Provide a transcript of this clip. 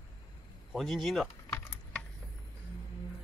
黄晶晶的。